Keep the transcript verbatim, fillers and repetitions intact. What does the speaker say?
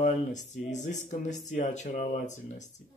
Изысканности и очаровательности.